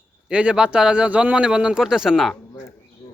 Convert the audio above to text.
এই যে বাচ্চারা যে জন্ম নিবন্ধন করতেছেন না।